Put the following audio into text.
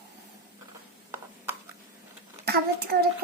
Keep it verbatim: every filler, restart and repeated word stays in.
খাবার করে।